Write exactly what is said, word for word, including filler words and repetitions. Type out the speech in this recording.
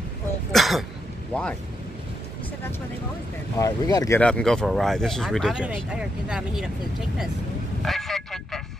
Roll four. Why? You said that's where they've always been. All right, we got to get up and go for a ride. This is ridiculous. I'm, I'm gonna make, here, give that. I'm gonna heat up food. Take this. I said take this.